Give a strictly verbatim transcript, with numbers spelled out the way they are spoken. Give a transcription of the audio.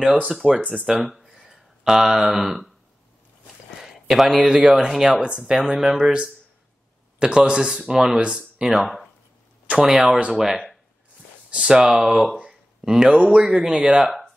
No support system. Um, if I needed to go and hang out with some family members, the closest one was, you know, twenty hours away. So know where you're gonna get up.